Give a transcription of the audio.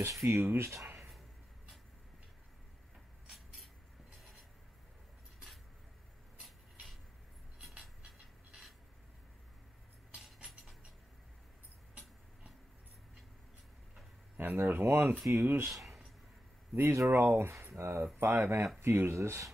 Is fused. And there's one fuse. These are all 5 amp fuses.